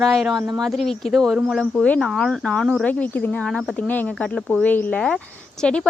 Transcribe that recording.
3000 அந்த மாதிரி விற்கிது. ஒரு முழம் பூவே 400 ரூவாய்க்கு விற்கிதுங்க. ஆனால் பார்த்திங்கன்னா எங்கள் காட்டில் பூவே இல்லை. செடி.